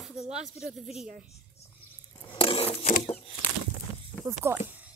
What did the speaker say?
For the last bit of the video, we've got